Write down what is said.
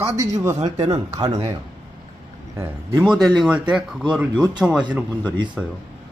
까뒤집어서 할 때는 가능해요. 예, 리모델링 할 때 그거를 요청하시는 분들이 있어요.